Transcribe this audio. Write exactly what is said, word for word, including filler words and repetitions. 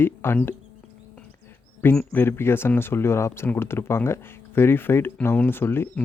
And pin verification சொல்லி ஒரு option கொடுத்துருப்பாங்க. வெரிஃபைடு நவுன்னு சொல்லி.